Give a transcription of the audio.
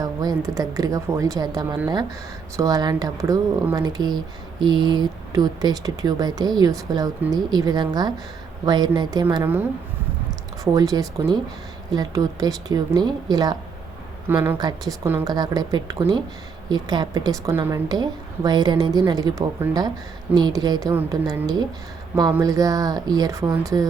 అవ్వవు ఎంత దగ్గరగా ఫోల్డ్ చేద్దామన్నా. సో అలాంటప్పుడు మనకి ఈ టూత్పేస్ట్ ట్యూబ్ అయితే యూస్ఫుల్ అవుతుంది. ఈ విధంగా వైర్ని అయితే మనము ఫోల్డ్ చేసుకుని ఇలా టూత్పేస్ట్ ట్యూబ్ని ఇలా మనం కట్ చేసుకున్నాం కదా, అక్కడే పెట్టుకుని ఈ క్యాప్ పెట్టేసుకున్నామంటే వైర్ అనేది నలిగిపోకుండా నీట్గా అయితే ఉంటుందండి. మామూలుగా ఇయర్ ఫోన్స్.